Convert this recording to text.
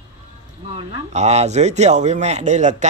Ngon lắm. À, giới thiệu với mẹ đây là.